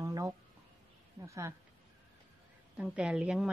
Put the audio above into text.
นก นะคะ ตั้งแต่เลี้ยงมา